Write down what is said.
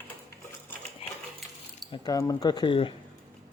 อาการมันก็คือ